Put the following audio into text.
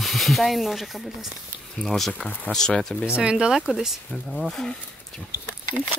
Дай ножика, будь ласка. Ножика. А що я тобі Все, він далеко десь? Не давав? Він.